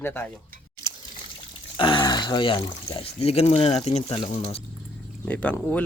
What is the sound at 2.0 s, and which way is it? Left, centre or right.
Speech, left.